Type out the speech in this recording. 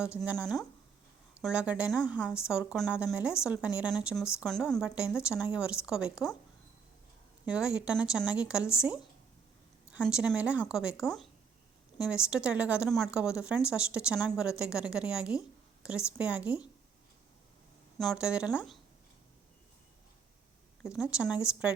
ನಾನು ಉಳ್ಳಾಗಡ್ಡೆನ ಸವರ್ಕೊಂಡಾದ ಮೇಲೆ ಸ್ವಲ್ಪ ನೀರನ್ನು ಚಿಮಿಸ್ಕೊಂಡು ಒಂದು ಬಟ್ಟೆಯಿಂದ ಚೆನ್ನಾಗಿ ಒರೆಸ್ಕೋಬೇಕು. ಇವಾಗ ಹಿಟ್ಟನ್ನು ಚೆನ್ನಾಗಿ ಕಲಸಿ ಹಂಚಿನ ಮೇಲೆ ಹಾಕೋಬೇಕು. ನೀವು ಎಷ್ಟು ತೆಳ್ಳಗಾದರೂ ಮಾಡ್ಕೋಬೋದು ಫ್ರೆಂಡ್ಸ್, ಅಷ್ಟು ಚೆನ್ನಾಗಿ ಬರುತ್ತೆ ಗರಿಗರಿಯಾಗಿ ಕ್ರಿಸ್ಪಿಯಾಗಿ. ನೋಡ್ತಾ ಇದ್ದೀರಲ್ಲ, ಇದನ್ನ ಚೆನ್ನಾಗಿ ಸ್ಪ್ರೆಡ್.